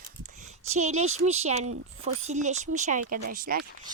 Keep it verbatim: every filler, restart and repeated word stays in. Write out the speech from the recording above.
Şeyleşmiş yani, fosilleşmiş arkadaşlar.